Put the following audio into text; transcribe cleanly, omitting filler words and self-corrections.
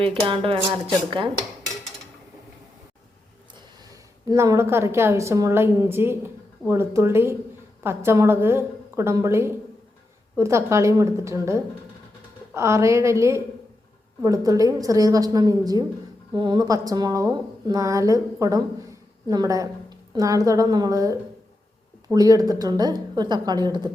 ഉപയോഗിക്കാണ്ട് വേണം അരച്ചെടുക്കാൻ. ഇനി നമ്മുടെ കറിക്ക് ആവശ്യമുള്ള ഇഞ്ചി, വെളുത്തുള്ളി, പച്ചമുളക്, കുടംപുളി, ഒരു തക്കാളിയും എടുത്തിട്ടുണ്ട്. 6-7 അല്ലി വെളുത്തുള്ളിയും ചെറിയൊരു കഷ്ണം ഇഞ്ചിയും 3 പച്ചമുളകും 4 കുടം നമ്മൾ പുളി എടുത്തിട്ടുണ്ട്. ഒരു തക്കാളി എടുത്തിട്ടുണ്ട്.